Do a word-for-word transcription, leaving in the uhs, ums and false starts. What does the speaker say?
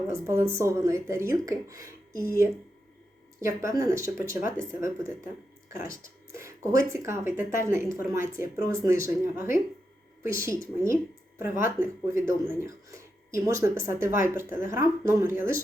Збалансованої тарілки, і я впевнена, що почуватися ви будете краще. Кого цікавить детальна інформація про зниження ваги, пишіть мені в приватних повідомленнях. І можна писати Viber, Telegram, номер я лишу.